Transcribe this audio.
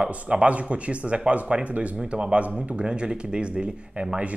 A base de cotistas é quase 42 mil, então é uma base muito grande, a liquidez dele é mais de